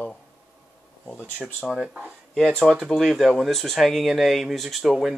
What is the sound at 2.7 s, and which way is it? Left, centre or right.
Speech, centre.